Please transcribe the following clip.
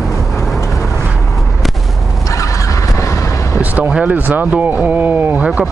Estão realizando o